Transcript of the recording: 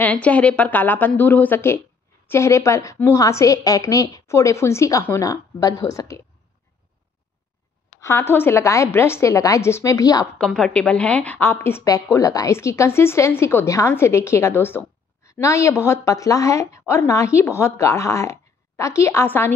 चेहरे पर कालापन दूर हो सके, चेहरे पर मुहासे, एक्ने, फोड़े फुंसी का होना बंद हो सके। हाथों से लगाएं, ब्रश से लगाएं, जिसमें भी आप कंफर्टेबल हैं आप इस पैक को लगाएं। इसकी कंसिस्टेंसी को ध्यान से देखिएगा दोस्तों, ना ये बहुत पतला है और ना ही बहुत गाढ़ा है, ताकि आसानी।